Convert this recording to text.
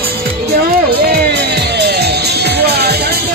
이대호, 예. 우와, 잘했어.